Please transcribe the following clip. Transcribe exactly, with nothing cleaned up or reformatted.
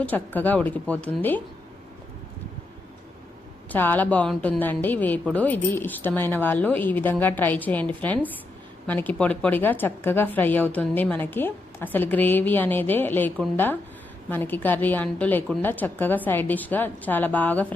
చక్కగా ఉడికిపోతుంది. చాలా బాగుంటుందండి వేపుడు. ఇది ఇష్టమైన వాళ్ళు ఈ విధంగా ట్రై చేయండి ఫ్రెండ్స్. మనకి పొడి పొడిగా చక్కగా ఫ్రై అవుతుంది. మనకి అసలు గ్రేవీ అనేదే లేకుండా, మనకి కర్రీ అంటూ లేకుండా చక్కగా సైడ్ డిష్గా చాలా బాగా.